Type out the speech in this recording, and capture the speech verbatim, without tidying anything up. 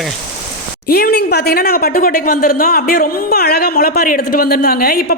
Evening பார்த்தீங்கன்னா நாங்கள் பட்டுக்கோட்டைக்கு வந்திருந்தோம். அப்படியே ரொம்ப அழகாக முளைப்பாரி எடுத்துகிட்டு வந்திருந்தாங்க. இப்போ.